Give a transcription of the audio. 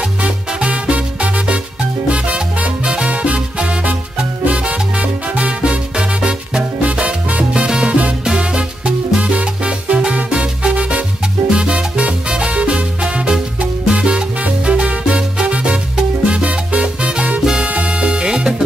Esta es